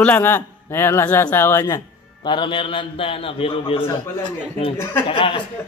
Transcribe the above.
Lang ha. Ayan lang sa asawa niya. Para meron lang na, biro-biro lang. Pa lang eh. Kakakas.